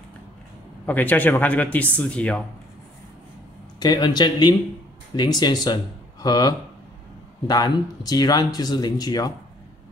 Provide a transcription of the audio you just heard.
OK，接下去我们看这个第四题哦。给 Encik Lim 林先生和 dan jiran 就是邻居哦。